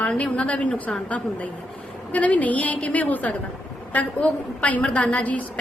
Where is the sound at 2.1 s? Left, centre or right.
Left.